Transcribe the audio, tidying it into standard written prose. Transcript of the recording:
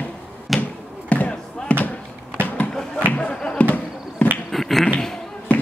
Yeah, slackers.